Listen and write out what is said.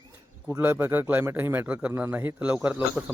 कुठल्याही प्रकारे क्लायमेटही मॅटर करणार नाही. तर लवकरात लवकर.